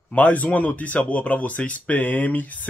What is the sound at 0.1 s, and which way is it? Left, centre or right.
Speech, left.